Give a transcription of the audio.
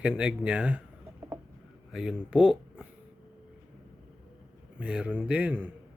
Second egg niya. Ayun po. Meron din.